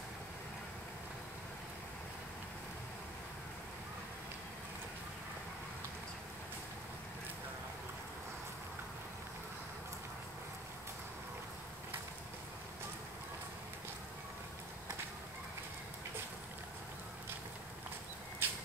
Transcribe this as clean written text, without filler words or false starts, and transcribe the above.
(no speech)